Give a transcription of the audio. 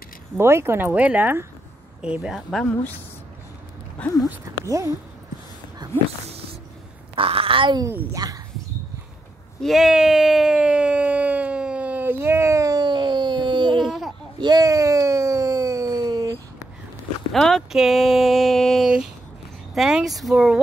Voy con abuela. Vamos. Vamos también. Vamos. Ay, ya. Yay! Yay! Yay! Okay. Thanks for